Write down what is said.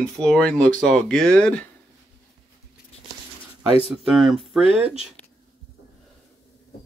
Flooring looks all good. Isotherm fridge.